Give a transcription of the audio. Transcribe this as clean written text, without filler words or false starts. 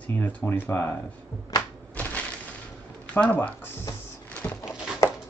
15 of 25. Final box.